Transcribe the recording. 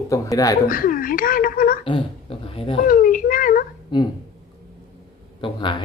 ต้องให้ได้ต้อง หาให้ได้นะพ่อเนาะ เออต้องหาให้ได้ ต้องมีให้ได้เนาะ อืม ต้องหา